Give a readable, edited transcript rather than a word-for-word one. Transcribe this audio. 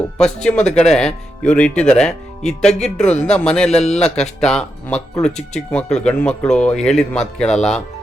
ಪಶ್ಚಿಮದ ಕಡೆ ಇವರು ಇಟ್ಟಿದ್ದಾರೆ. ಈ ತಗ್ಗಿಟ್ಟಿರೋದ್ರಿಂದ ಮನೆಯಲ್ಲೆಲ್ಲ ಕಷ್ಟ, ಮಕ್ಕಳು, ಚಿಕ್ಕ ಚಿಕ್ಕ ಮಕ್ಕಳು, ಗಂಡು ಮಕ್ಕಳು ಹೇಳಿದ ಮಾತು ಕೇಳಲ್ಲ.